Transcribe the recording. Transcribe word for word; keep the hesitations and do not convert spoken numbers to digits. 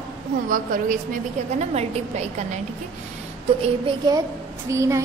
Homework करोगे, इसमें भी क्या करना है, मल्टीप्लाई करना है, ठीक है। तो ए पे क्या है, थ्री नाइन।